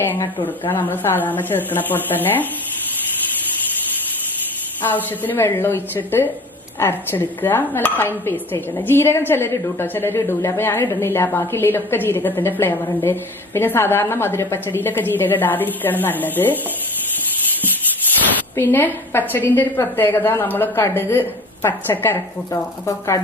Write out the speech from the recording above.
തേങ്ങ ഇട്ട് കൊടുക്കുക. നമ്മൾ സാധാരണ ചേർക്കണ പോലെ തന്നെ ആവശ്യത്തിന് വെള്ളം ഒഴിച്ചിട്ട് അരച്ചെടുക്കുക. നല്ല ഫൈൻ പേസ്റ്റ് ആയിട്ടുണ്ട്. ജീരകം ചിലർ ഇടും കേട്ടോ, ചിലർ ഇടൂല. അപ്പൊ ഞാൻ ഇടുന്നില്ല. ബാക്കിയുള്ളതിലൊക്കെ ജീരകത്തിന്റെ ഫ്ലേവർ ഉണ്ട്. പിന്നെ സാധാരണ മധുര പച്ചടിയിലൊക്കെ ജീരകം ഇടാതിരിക്കുകയാണ് നല്ലത്. പിന്നെ പച്ചടിന്റെ ഒരു പ്രത്യേകത, നമ്മൾ കടുക് പച്ചക്കരക്കൂട്ടോ. അപ്പൊ.